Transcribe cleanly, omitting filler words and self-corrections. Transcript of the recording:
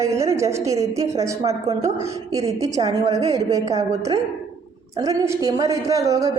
ಇಲ್ಲ ಜಸ್ಟ್ ಈ ರೀತಿ ಫ್ರೆಶ್ ಮಾಡಿಕೊಂಡು ಈ ರೀತಿ ಚಾಣಿ ಒಳಗೆ ಇಡಬೇಕಾಗುತ್ತೆ. ಅಂದರೆ ನೀವು ಸ್ಟೀಮರ್ ಇದ್ರೆ ಅದ್ರೊಳಗೆ.